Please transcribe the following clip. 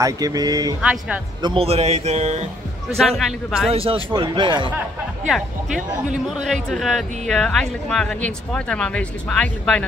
Hi Kimmy. Hi schat. De moderator. We zijn er eindelijk weer bij. Stel jezelf eens voor, wie ben jij? Ja, Kim, jullie moderator die eigenlijk maar niet eens parttime aanwezig is, maar eigenlijk bijna